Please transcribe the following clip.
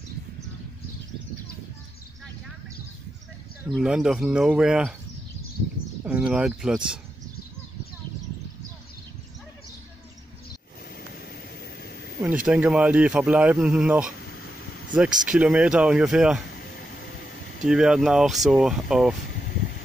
Im Land of Nowhere ein Reitplatz. Und ich denke mal, die verbleibenden noch 6 Kilometer ungefähr, die werden auch so auf